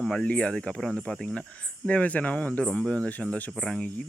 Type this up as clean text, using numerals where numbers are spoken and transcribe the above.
மல்லி அதுக்கப்புறம் வந்து பார்த்திங்கன்னா தேவசேனாவும் வந்து ரொம்ப வந்து சந்தோஷப்படுறாங்க. இது.